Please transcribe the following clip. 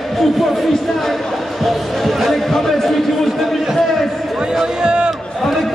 Ou Freestyle avec Rames Heroes 2013. Avec.